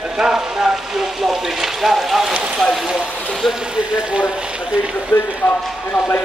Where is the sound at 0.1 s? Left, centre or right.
Centre.